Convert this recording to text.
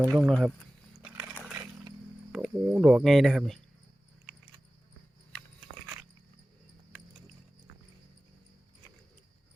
นกยูงเนาะครับ โอ้ ดอกใหญ่นะครับนี่